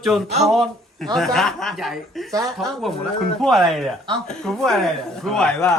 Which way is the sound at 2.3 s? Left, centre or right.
Centre.